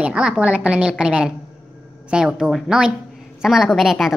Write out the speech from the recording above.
Alapuolelle tonne nilkkanivelen seutuun. Noin. Samalla kun vedetään.